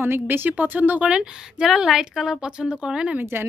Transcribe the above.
অনেক বেশি পছন্দ করেন, যারা লাইট কালার পছন্দ করেন, আমি জানি।